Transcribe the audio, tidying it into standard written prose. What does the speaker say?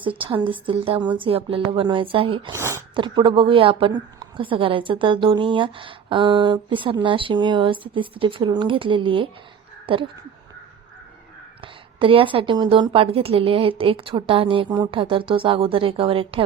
छान दिसतील, त्यामुळेच हे आपल्याला बनवायचं आहे. तर पुढं बघूया आपण कसं करायचं. तर दोन्ही या पिसांना अशी मी व्यवस्थित इस्त्री फिरवून घेतलेली आहे. तर यासाठी मी दोन पाट घेतलेले आहेत, एक छोटा आणि एक मोठा. तर तोच अगोदर एकावर एक.